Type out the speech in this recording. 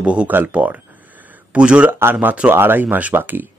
বহুকাল পর। পুজোর আর মাত্র 2.5 মাস বাকি।